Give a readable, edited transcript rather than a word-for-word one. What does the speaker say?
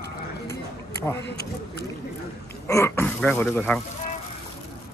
啊，来口这个汤。